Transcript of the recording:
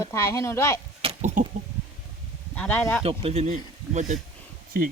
ถ่ายให้หนูด้วย เอาได้แล้ว จบไปทีนี้ว่าจะฉีก